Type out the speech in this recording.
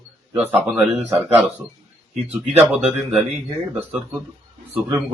किंवा स्थापन झालेली सरकार असो, ही चुकीच्या पद्धतीने झाली, हे दस्तरखुद सुप्रीम.